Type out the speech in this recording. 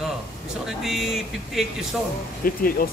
No, he's already 58 years old. 58. Oh,